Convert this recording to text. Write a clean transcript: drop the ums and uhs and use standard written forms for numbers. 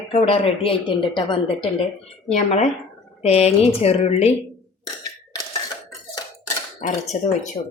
ഒക്കെ ഇവിടെ റെഡി ആയിട്ടുണ്ട് കേട്ടോ, വന്നിട്ടുണ്ട്. ഇനി നമ്മളെ തേങ്ങയും ചെറുള്ളി അരച്ചത് ഒഴിച്ചു കൊടുക്കും.